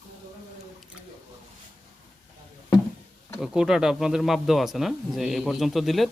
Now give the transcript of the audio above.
ওই কোটাটা আপনাদের মাপ দেওয়া আছে না, যে এ পর্যন্ত দিলে?